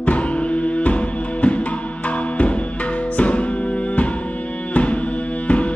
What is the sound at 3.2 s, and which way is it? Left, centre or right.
Music, left.